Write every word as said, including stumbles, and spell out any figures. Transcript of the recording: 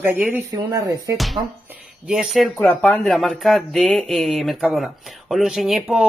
Ayer hice una receta y es el croissant de la marca de eh, Mercadona. Os lo enseñé por